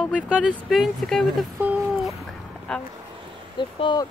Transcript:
We've got a spoon to go with the fork. The fork.